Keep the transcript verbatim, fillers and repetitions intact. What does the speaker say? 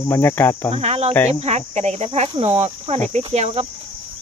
บรรยากาศตอน มาหาเราเก็บผักกระไดกระผักหนอกพ่อได้ไปเที่ยวกับ